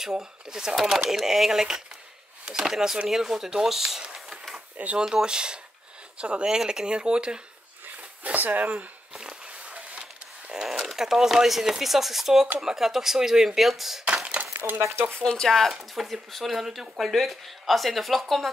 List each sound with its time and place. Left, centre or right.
0.0 s speech: centre
4.0 s a sound: centre
4.7 s speech: right
5.0 s speech: centre
7.8 s a sound: right
9.7 s printer: right
10.5 s speech: centre
14.5 s a sound: right
14.8 s speech: right
15.2 s speech: centre
15.8 s speech: centre